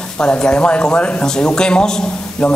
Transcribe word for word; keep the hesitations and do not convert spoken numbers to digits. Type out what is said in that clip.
Para que además de comer nos eduquemos. Lo